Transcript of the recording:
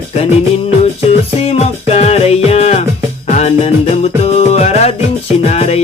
కని నిన్ను చూసి మొక్కారయ్యా, ఆనందముతో ఆరాధించినారయ్యా.